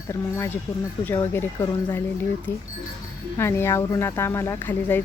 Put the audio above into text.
तर मग माझी पूर्ण पूजा वगैरे करून झालेली होती आणि आवरून आता आम्हाला खाली जायचं.